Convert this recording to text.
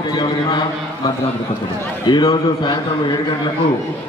భద్రాద్రి కొత్తగూడెం. ఈరోజు సాయంత్రం 7 గంటలకు.